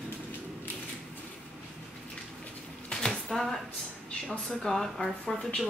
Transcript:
There's that. She also got our 4th of July.